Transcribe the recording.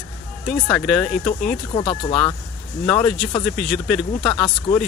Tem Instagram, então entre em contato lá. Na hora de fazer pedido, pergunta as cores.